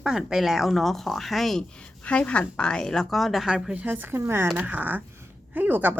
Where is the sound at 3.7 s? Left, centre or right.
Right.